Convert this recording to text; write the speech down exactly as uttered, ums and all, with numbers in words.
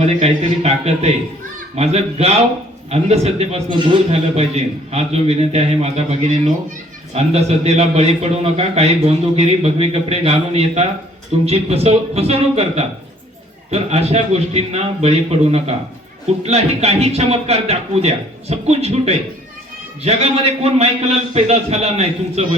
मध्ये काहीतरी ताकद आहे. माझं गाव अंधश्रद्धेपासून दूर झालं पाहिजे. हा जो विनंती आहे माता भगिनींनो, अंधश्रद्धेला बळी पडू नका. काही भोंदूगिरी भगवे कपडे घालून येतात, तुमची फसव फसवणूक करतात, तर अशा गोष्टींना बळी पडू नका. कुठलाही काही चमत्कार दाखवू द्या, सब कुछ झूठ आहे. जगामध्ये कोण माईकलाल पैदा झाला नाही तुमचं.